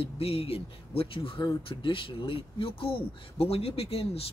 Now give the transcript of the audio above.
Be and what you've heard traditionally, you're cool. But when you begin to